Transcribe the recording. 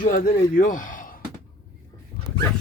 Adı ne diyor?